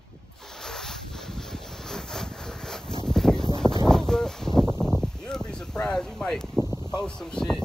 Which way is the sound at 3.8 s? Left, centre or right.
Centre.